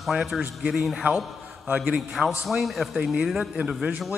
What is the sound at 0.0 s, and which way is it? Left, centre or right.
A man's voice, centre.